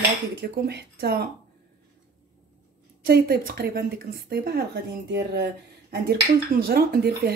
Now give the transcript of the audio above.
كي قلت لكم حتى يطيب تقريبا ديك نص طيبة. غادي ندير كل طنجره ندير فيها.